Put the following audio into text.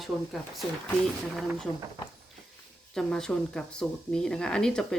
ชนกับสูตรนี้นะคะท่านผู้ชม จะมาชนกับสูตรนี้นะคะ อันนี้จะเป็น